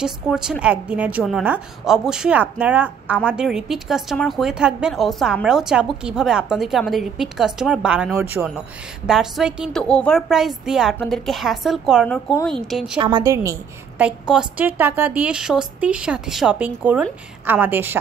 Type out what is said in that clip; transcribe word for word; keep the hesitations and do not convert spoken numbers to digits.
করছেন একদিনের জন্য না, অবশ্যই আপনারা আমাদের রিপিট কাস্টমার হয়ে থাকবেন। অলসো আমরাও চাবো কীভাবে আপনাদেরকে আমাদের রিপিট কাস্টমার বানানোর জন্য। That's why কিন্তু ওভার প্রাইস দিয়ে আপনাদেরকে হ্যাসেল করানোর কোনো ইন্টেনশন আমাদের নেই। তাই কষ্টের টাকা দিয়ে স্বস্তির সাথে শপিং করুন আমাদের সাথে।